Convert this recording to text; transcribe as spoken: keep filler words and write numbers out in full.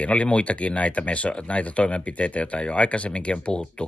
Siinä oli muitakin näitä, meso, näitä toimenpiteitä, joita jo aikaisemminkin on puhuttu.